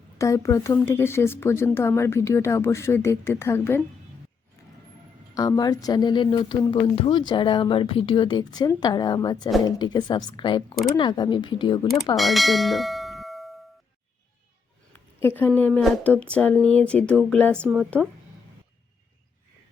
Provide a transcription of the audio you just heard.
তাই প্রথম থেকে শেষ পর্যন্ত আমার ভিডিওটা অবশ্যই দেখতে থাকবেন। আমার চ্যানেলে নতুন বন্ধু যারা আমার ভিডিও দেখছেন, তারা আমার চ্যানেলটিকে সাবস্ক্রাইব করুন আগামী ভিডিওগুলো পাওয়ার জন্য। এখানে আমি আতপ চাল নিয়েছি 2 গ্লাস মতো।